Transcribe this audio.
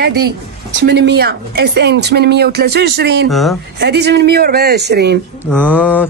هذه 800 SN 823. هذه 824.